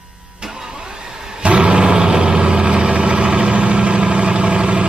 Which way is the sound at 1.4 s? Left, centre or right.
Right.